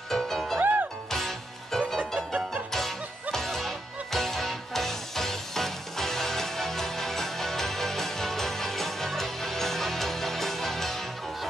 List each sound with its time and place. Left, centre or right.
0.1 s music: centre
0.6 s music: right
1.1 s music: centre
2.0 s music: right
2.7 s music: centre